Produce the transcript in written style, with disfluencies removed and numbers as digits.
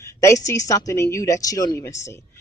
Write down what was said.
They see something in you that you don't even see.